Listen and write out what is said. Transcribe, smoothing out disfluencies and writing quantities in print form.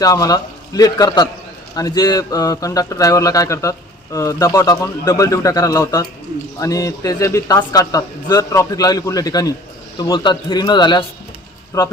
ते आम्हाला लेट करतात आणि जे कंडक्टर ड्रायव्हरला काय करतात, दबाव टाकून डबल ड्युट्या करायला लावतात आणि त्याचे बी तास काढतात. जर ट्रॉफिक लागली कुठल्या ठिकाणी तर बोलतात फेरी न झाल्यास ट्रॉफिक.